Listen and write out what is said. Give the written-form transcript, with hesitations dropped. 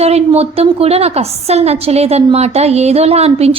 Restaurant మొత్తం కూడా నాకు అస్సలు నచ్చలేదన్నమాట, ఏదోలా అనిపించింది.